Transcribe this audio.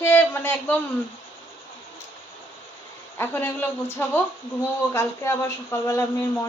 মানে একদম এখন এগুলো গোছাবো, ঘুমোবো। কালকে আবার সকালবেলা মেয়ের।